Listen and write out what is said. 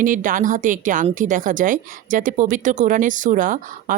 ডান হাতে একটি আংটি দেখা যায়, যাতে পবিত্র কোরআনের সূরা।